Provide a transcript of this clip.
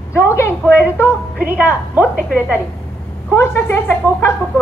上限超えると国が持ってくれたり、こうした政策を各国。